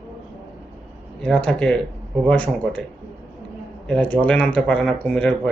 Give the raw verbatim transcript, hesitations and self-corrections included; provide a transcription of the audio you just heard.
এরা থাকে উভয় সংকটে। এরা জলে নামতে পারে না কুমিরের ভয়ে।